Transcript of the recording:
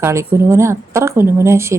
കളി. കുനുകുന അത്ര കുനുകുന.